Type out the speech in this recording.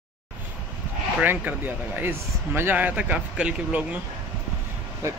Prank कर दिया था गाइस, मज़ा आया था काफ़ी कल के व्लॉग में।